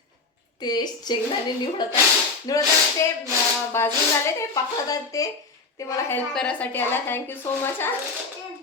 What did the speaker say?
ते शेंगदाणे निवडतात निवडतात, ते भाजून झाले, ते पकडतात. ते मला हेल्प करायसाठी आला. Thank you so much. हा.